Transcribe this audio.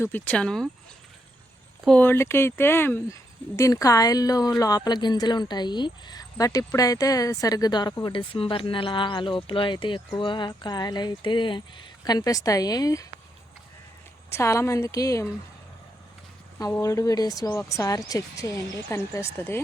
చూపించాను. కోళ్ళకైతే దీని కాయల్లో లోపల గింజలు ఉంటాయి. బట్ ఇప్పుడైతే సరిగ్గా దొరకవు. డిసెంబర్ నెల ఆ లోపల అయితే ఎక్కువ కాయలు అయితే కనిపిస్తాయి. చాలామందికి ఆ ఓల్డ్ వీడియోస్లో ఒకసారి చెక్ చేయండి, కనిపిస్తుంది.